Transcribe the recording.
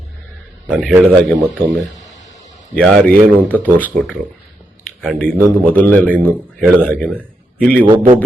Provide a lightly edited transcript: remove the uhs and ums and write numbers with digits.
ನಾನು ಹೇಳಿದಾಗೆ ಮತ್ತೊಮ್ಮೆ ಯಾರು ಏನು ಅಂತ ತೋರಿಸ್ಕೊಟ್ರು. ಆ್ಯಂಡ್ ಇನ್ನೊಂದು ಮೊದಲನೇ ಲೈನು ಹೇಳಿದ ಹಾಗೇನೆ ಇಲ್ಲಿ ಒಬ್ಬೊಬ್ಬ.